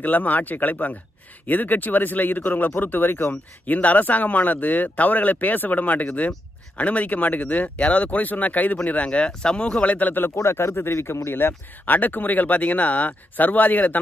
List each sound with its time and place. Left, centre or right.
0.0 s speech: left
3.6 s speech: left
10.3 s speech: left
11.8 s speech: left